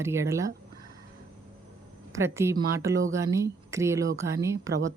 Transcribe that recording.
ఎడల ప్రతి మాటలో కానీ క్రియలో కానీ ప్రవర్తన.